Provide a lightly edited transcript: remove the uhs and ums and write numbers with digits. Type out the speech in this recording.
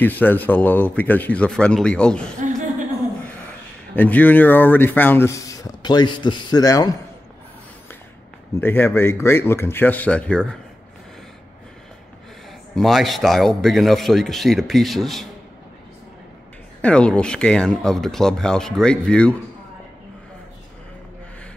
She says hello because she's a friendly host. And Junior already found this place to sit down. They have a great looking chess set here. My style, big enough so you can see the pieces. And a little scan of the clubhouse. Great view.